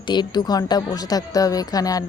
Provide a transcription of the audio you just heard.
1.5-2 ঘন্টা বসে থাকতে হবে এখানে। আর।